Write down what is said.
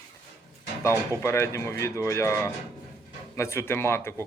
Там в попередньому відео я на цю тематику.